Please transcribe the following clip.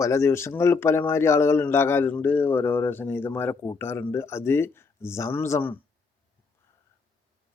പല ദിവസങ്ങളിൽ പലമാതിരി ആളുകൾ ഉണ്ടാകാറുണ്ട്, ഓരോരോ സ്നേഹിതന്മാരെ കൂട്ടാറുണ്ട്. അത് സംസം.